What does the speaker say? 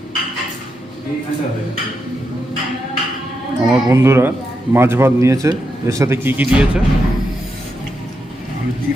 আমার বন্ধুরা মাছ ভাত নিয়েছে, এর সাথে কি কি দিয়েছে?